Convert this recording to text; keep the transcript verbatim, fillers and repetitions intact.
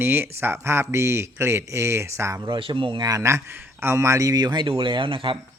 นี้สภาพดีเกรด A สามร้อย ชั่วโมงงานนะ เอามารีวิวให้ดูแล้วนะครับ